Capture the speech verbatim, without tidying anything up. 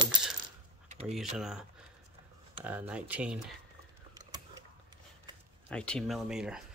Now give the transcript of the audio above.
We're using a, a nineteen, nineteen millimeter.